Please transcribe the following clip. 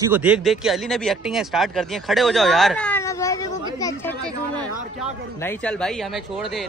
को देख देख के अली ने भी एक्टिंग स्टार्ट कर दी है। खड़े हो जाओ यार। देखो कितने अच्छे अच्छे झूले। नहीं चल भाई हमें छोड़ दे।